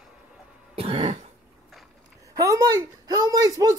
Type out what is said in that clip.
How am I supposed